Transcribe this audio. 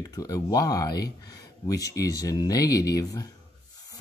To a y, which is a negative.